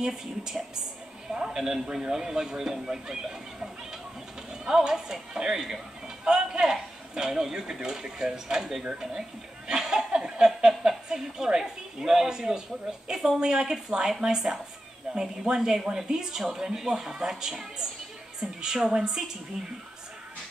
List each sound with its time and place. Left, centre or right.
0.0 s speech: centre
9.7 s chuckle: centre
10.2 s a sound: centre
10.8 s a woman's voice: centre
19.6 s speech: centre